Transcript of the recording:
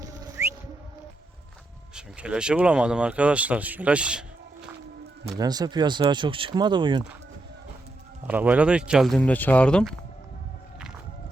Şimdi keleşi bulamadım arkadaşlar. Keleş nedense piyasaya çok çıkmadı bugün. Arabayla da ilk geldiğimde çağırdım.